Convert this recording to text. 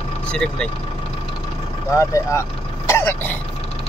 Sirik lei. Da te a.